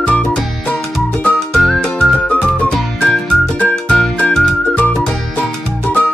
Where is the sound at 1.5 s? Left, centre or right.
Centre.